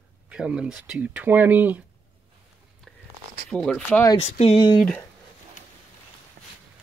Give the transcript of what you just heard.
Cummins 220, Fuller 5-speed.